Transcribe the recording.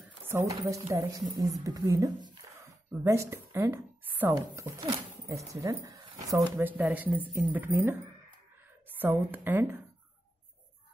South west direction is between west and south. Okay, yes children, south west direction is in between south and